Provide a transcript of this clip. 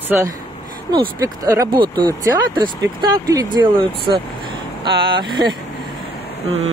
Ну, работают театры, спектакли делаются, а